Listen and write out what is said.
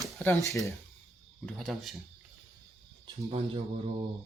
화장실이에요. 우리 화장실. 전반적으로.